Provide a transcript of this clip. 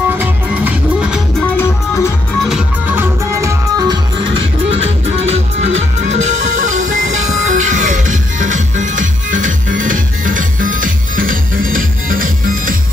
(no speech)